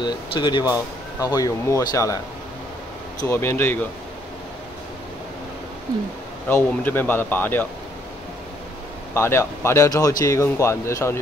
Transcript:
这个地方它会有墨下来，左边这个，然后我们这边把它拔掉，拔掉之后接一根管子上去。